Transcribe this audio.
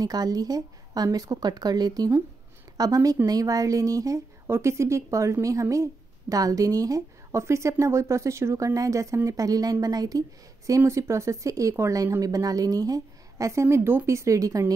निकाल ली है। अब मैं इसको कट कर लेती हूँ। अब हमें एक नई वायर लेनी है और किसी भी एक पर्ल में हमें डाल देनी है और फिर से अपना वही प्रोसेस शुरू करना है जैसे हमने पहली लाइन बनाई थी, सेम उसी प्रोसेस से एक और लाइन हमें बना लेनी है। ऐसे हमें दो पीस रेडी करने।